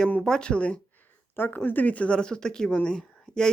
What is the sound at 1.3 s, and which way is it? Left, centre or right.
Speech, left.